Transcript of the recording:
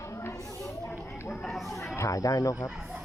ถ่ายได้เนอะครับ